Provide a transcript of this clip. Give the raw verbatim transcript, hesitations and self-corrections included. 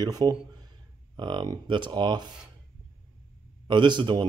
Beautiful. Um, that's off. Oh, this is the one.